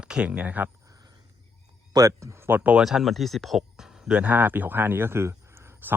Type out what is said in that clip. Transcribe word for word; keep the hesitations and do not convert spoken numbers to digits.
เข่งเนี่ยนะครับ เปิดหมดโปรโมชั่นวันที่ สิบหก เดือน ห้า ปี หกสิบห้า นี้ก็คือ